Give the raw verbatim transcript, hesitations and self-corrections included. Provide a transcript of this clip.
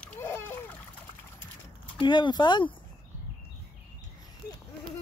You having fun?